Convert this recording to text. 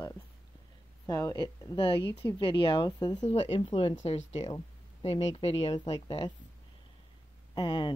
So the YouTube video, so this is what influencers do. They make videos like this. And